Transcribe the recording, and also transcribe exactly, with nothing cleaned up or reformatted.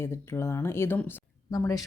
ചെയ്തിട്ടുള്ളതാണ്. ഇതും നമ്മുടെ.